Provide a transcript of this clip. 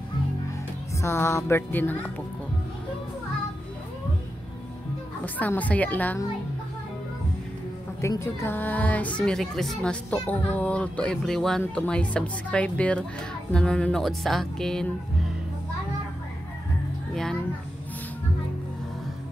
Sa birthday ng apo ko. Basta masaya lang. Oh, thank you guys. Merry Christmas to all, to everyone, to my subscriber na nanonood sa akin. Yan.